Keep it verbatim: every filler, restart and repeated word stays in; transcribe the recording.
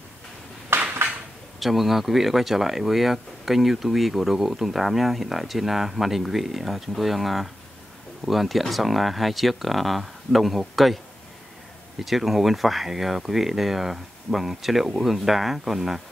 Chào mừng quý vị đã quay trở lại với kênh YouTube của Đồ Gỗ Tùng Tám nhá. Hiện tại trên màn hình quý vị, chúng tôi đang vừa hoàn thiện xong hai chiếc đồng hồ cây. Thì chiếc đồng hồ bên phải quý vị đây là bằng chất liệu gỗ hương đá, còn